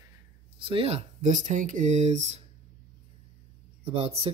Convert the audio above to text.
So yeah, this tank is about 6